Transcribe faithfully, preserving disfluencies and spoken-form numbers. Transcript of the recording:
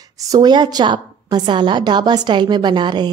सोया चाप मसाला ढाबा स्टाइल में बना रहे।